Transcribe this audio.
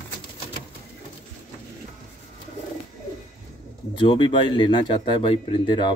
जो भी भाई लेना चाहता है भाई परिंदे।